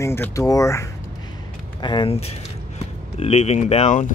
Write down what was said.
The door and leaving down.